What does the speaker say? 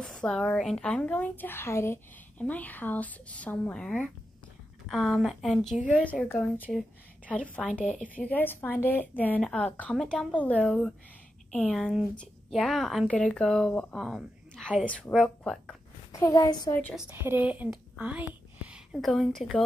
Flower, and I'm going to hide it in my house somewhere. And you guys are going to try to find it. If you guys find it, then comment down below. And yeah, I'm gonna go hide this real quick. Okay guys, so I just hid it, and I am going to go.